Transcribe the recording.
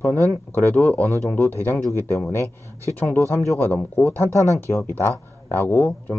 대표는 그래도 어느 정도 대장주기 때문에 시총도 3조가 넘고 탄탄한 기업이다 라고 좀.